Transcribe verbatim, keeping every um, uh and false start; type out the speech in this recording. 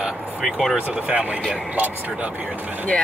Uh, three quarters of the family get lobstered up here in a minute. Yeah.